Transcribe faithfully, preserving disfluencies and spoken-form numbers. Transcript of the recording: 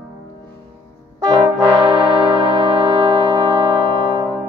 (no speech)